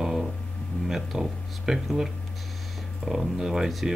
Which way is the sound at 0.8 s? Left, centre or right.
Centre.